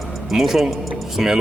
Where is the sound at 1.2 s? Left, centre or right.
Centre.